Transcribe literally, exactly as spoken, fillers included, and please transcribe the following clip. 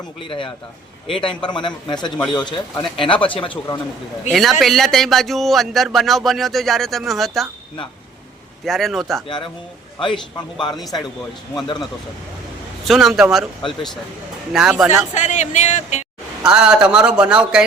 મોકલી રહ્યા હતા. એ ટાઈમ પર મને મેસેજ મળ્યો છે અને એના પછી અમે છોકરાઓને મોકલી રહ્યા. એના પહેલા તઈ બાજુ અંદર બનાવ બન્યો હતો જ્યારે તમે હતા? ના. ત્યારે નહોતા? ત્યારે હું હઈશ, પણ હું બહારની સાઈડ ઊભો હોઈશ, હું અંદર નતો સર. શું નામ તમારું? અલ્પેશ સર. ના, બનાવ સર એમને આ તમારો બનાવ કઈ?